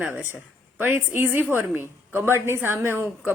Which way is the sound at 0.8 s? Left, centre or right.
Right.